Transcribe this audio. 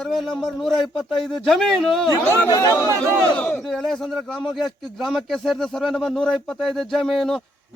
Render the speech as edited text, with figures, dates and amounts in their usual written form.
Survey number 125 ಜಮೀನು. ಇದು ಎಳೆಸಂದ್ರ ಗ್ರಾಮಕ್ಕೆ ಸೇರಿದ ಸರ್ವೆ ನಂಬರ್ 125 ಜಮೀನು.